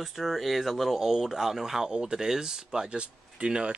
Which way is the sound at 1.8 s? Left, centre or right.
Centre.